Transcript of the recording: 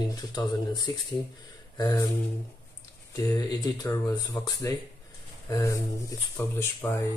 In 2016. The editor was Vox Day. It's published by